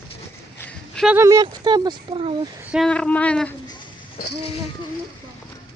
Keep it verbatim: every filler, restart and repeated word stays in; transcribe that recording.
Що там, як в тебе справи? Все нормально.